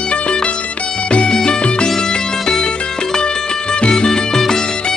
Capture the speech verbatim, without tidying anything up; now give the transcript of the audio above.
(no speech)